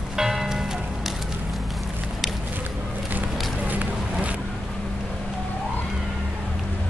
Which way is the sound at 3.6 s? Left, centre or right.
Right.